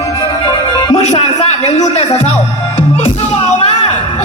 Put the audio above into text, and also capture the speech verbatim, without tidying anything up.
มึงสร้างซาดยังอยู่แต่เช้าๆมึงก็บอกมา